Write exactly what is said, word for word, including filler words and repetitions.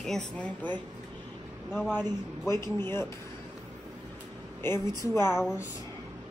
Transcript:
Insulin, but nobody waking me up every two hours.